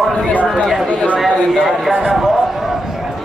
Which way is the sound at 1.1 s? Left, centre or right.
Centre.